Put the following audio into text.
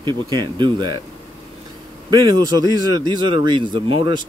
People can't do that. But anywho, so these are the reasons. The motor